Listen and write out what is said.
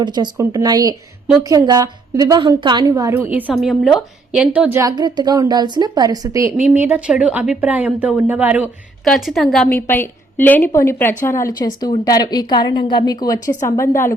చేసుకుంటున్నాయి. ముఖ్యంగా వివాహం కాని వారు ఈ సమయంలో ఎంతో జాగ్రత్తగా ఉండాల్సిన పరిస్థితి. మీ మీద చెడు అభిప్రాయంతో ఉన్నవారు ఖచ్చితంగా మీపై లేనిపోని ప్రచారాలు చేస్తూ ఉంటారు. ఈ కారణంగా మీకు వచ్చే సంబంధాలు